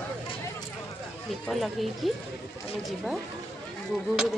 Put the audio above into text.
ଦୀପ ଲଗେଇକି ଆମେ ଯିବା ବୁବୁକୁ।